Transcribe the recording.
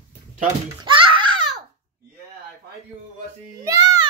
Tubby. Oh! Yeah, I find you, Wasi. No!